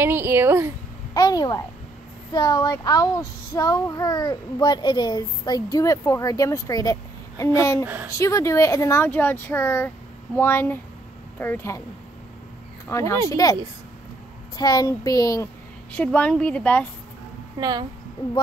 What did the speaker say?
Anywho. Anyway, so like I will show her what it is, like do it for her, demonstrate it, and then she will do it, and then I'll judge her 1 through 10 on how she did. 10 being, should 1 be the best? No.